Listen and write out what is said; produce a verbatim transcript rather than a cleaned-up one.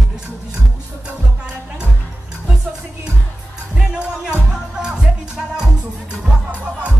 Estou disposto que eu tô cara tranquila. Tô só seguindo, treino a minha. Zé Beach, calabuzo, guava, guava.